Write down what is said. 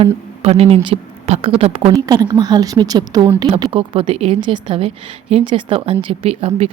పని నుంచి పక్కకు తప్పుకొని కనక మహాలక్ష్మి చెప్తూ ఉంటే, తప్పుకోకపోతే ఏం చేస్తావే, ఏం చేస్తావు అని చెప్పి అంబిక.